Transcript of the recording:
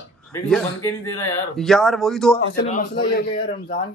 लेकिन वो बन के नहीं दे रहा यार। यार वही तो असल में मसला ये हो गया यार, रमजान।